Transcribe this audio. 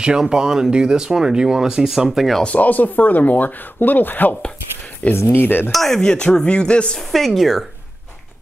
Jump on and do this one, or do you want to see something else? Also, furthermore, little help is needed. I have yet to review this figure.